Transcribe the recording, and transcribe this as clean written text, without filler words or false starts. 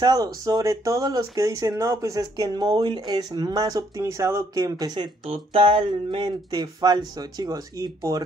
Sobre todo los que dicen no, pues es que en móvil es más optimizado que en PC. Totalmente falso, chicos. ¿Y por